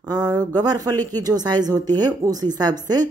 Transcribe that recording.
गवार फली की जो साइज़ होती है उस हिसाब से।